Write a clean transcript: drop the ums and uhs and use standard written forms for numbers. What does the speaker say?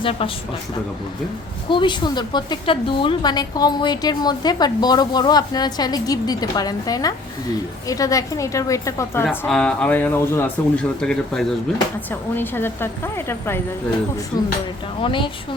500 500 টাকা পড়বে। খুবই সুন্দর প্রত্যেকটা দুল, মানে কম ওয়েটের মধ্যে বাট বড় বড়, আপনারা চাইলে গিফট দিতে পারেন, তাই না? জি। এটা দেখেন, এটার ওয়েটটা কত এটা আছে? 2.5 আনা ওজন আছে, 19,000 টাকা এটা প্রাইস আসবে। আচ্ছা, 19,000 টাকা এটা প্রাইস আসবে। খুব Price আসবে, জি। সুন্দর, এটা অনেক সুন্দর।